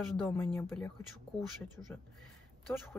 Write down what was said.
Даже дома не были. Я хочу кушать уже. Тоже.